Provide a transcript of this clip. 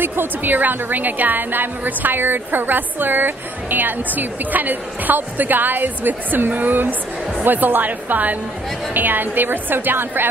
Cool to be around a ring again. I'm a retired pro wrestler, and to be kind of help the guys with some moves was a lot of fun, and they were so down for